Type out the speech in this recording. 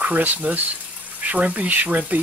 Christmas. Shrimpy, shrimpy.